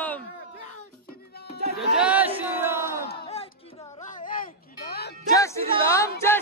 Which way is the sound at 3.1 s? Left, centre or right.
Centre.